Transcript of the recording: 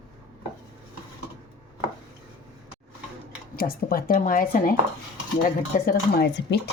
जास्त पातळ मळायचं नाही, जरा घट्टसरच मळायचं पीठ.